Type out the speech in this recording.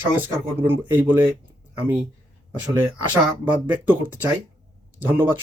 সংস্কার করবেন এই বলে আমি আসলে আশাবাদ ব্যক্ত করতে চাই। ধন্যবাদ।